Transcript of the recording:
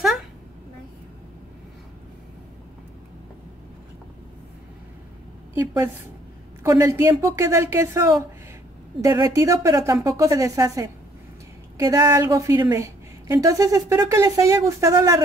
Y pues con el tiempo queda el queso derretido, pero tampoco se deshace. Queda algo firme. Entonces espero que les haya gustado la